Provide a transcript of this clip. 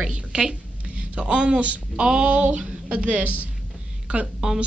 Right here, okay? So almost all of this, almost.